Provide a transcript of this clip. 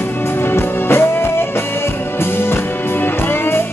Hey, hey, hey.